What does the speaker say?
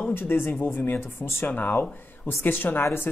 De desenvolvimento funcional, os questionários.